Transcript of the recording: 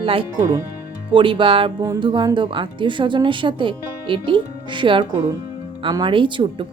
Like করুন, পরিবার, বন্ধুবান্ধব, আত্মীয় স্বজনের সাথে এটি শেয়ার করুন। আমার এই ছোট্ট।